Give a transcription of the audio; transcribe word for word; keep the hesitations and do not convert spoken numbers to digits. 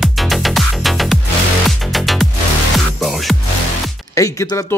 Hey, ¿qué tal a todos?